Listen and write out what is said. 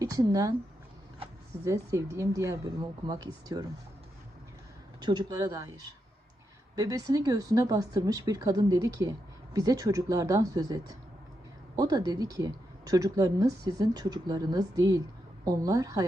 İçinden size sevdiğim diğer bölümü okumak istiyorum. Çocuklara dair. Bebesini göğsüne bastırmış bir kadın dedi ki, bize çocuklardan söz et. O da dedi ki, çocuklarınız sizin çocuklarınız değil, onlar